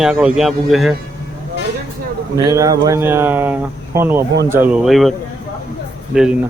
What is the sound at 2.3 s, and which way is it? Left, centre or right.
Speech, centre.